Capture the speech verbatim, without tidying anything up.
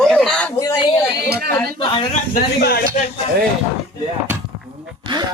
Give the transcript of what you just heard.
अरे.